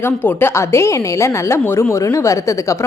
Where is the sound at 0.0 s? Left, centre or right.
Left.